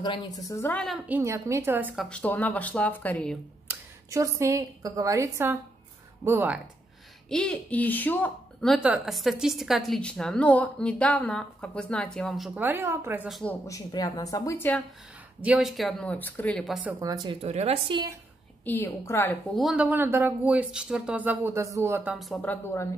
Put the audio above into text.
Границы с Израилем и не отметилась, как что она вошла в Корею. Черт с ней, как говорится, бывает. И еще, ну это статистика отличная, но недавно, как вы знаете, я вам уже говорила, произошло очень приятное событие. Девочки одной вскрыли посылку на территории России и украли кулон довольно дорогой с четвертого завода с золотом, с лабрадорами.